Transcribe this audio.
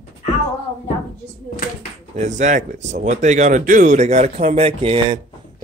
Our home that we just moved into. Exactly. So what they got to do, they got to come back in.